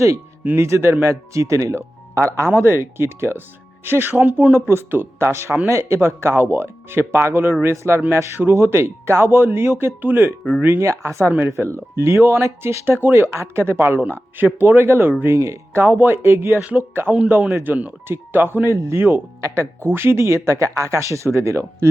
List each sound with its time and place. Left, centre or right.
0.4 s speech: right
11.3 s speech: right
15.9 s speech: right
16.1 s speech: right
17.1 s speech: right
18.7 s speech: right
19.4 s speech: right